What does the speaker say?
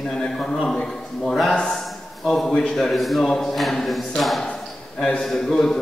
In an economic morass of which there is no end in sight. As the good